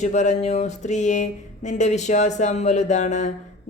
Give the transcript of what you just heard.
പറഞ്ഞു, സ്ത്രീയെ, നിന്റെ വിശ്വാസം വലുതാണ്.